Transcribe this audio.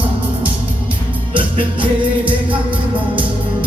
어떻게 내가 그